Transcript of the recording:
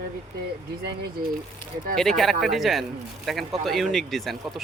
Design এই যে এটা কি আরেকটা ডিজাইন? দেখেন কত ইউনিক ডিজাইন, কত।